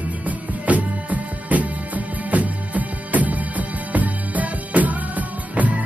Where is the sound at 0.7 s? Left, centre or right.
Right.